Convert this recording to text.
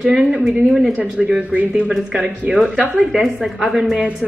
We didn't even intentionally do a green theme, but it's kind of cute. Stuff like this, like oven mitts